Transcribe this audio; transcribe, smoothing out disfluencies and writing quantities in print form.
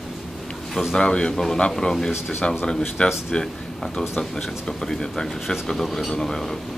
To zdravie bolo na prvom mieste, samozrejme šťastie a to ostatné všetko príde. Takže všetko dobré do nového roku.